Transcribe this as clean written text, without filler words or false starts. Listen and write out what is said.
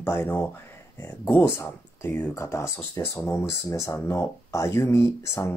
輩の郷さんという方、そしてその娘さんのあゆみさん。